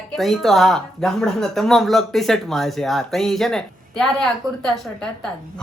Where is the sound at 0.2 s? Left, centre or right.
Centre.